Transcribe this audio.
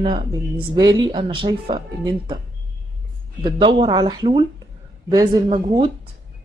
بالنسبة لي أنا شايفة ان انت بتدور على حلول، باذل مجهود.